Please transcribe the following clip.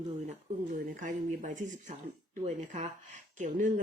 เลยนะอึ้งเลยนะคะ ยังมีใบที่ 13 ด้วยนะคะ เกี่ยวเนื่อง